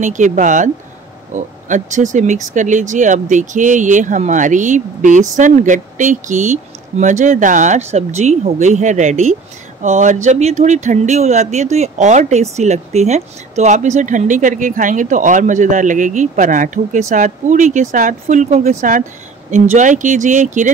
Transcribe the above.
के बाद अच्छे से मिक्स कर लीजिए। अब देखिए ये हमारी बेसन गट्टे की मज़ेदार सब्जी हो गई है रेडी। और जब ये थोड़ी ठंडी हो जाती है तो ये और टेस्टी लगती है। तो आप इसे ठंडी करके खाएंगे तो और मज़ेदार लगेगी। पराठों के साथ, पूड़ी के साथ, फुलकों के साथ एंजॉय कीजिए। किरण।